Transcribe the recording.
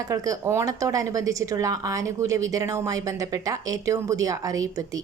ഓണത്തോടനുബന്ധിച്ചിട്ടുള്ള ആനുകൂല്യ വിതരണവുമായി ബന്ധപ്പെട്ട ഏറ്റവും പുതിയ അറിയിപ്പെത്തി.